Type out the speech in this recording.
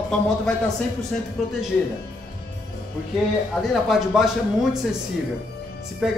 A tua moto vai estar 100% protegida, porque ali na parte de baixo é muito sensível. Se pegar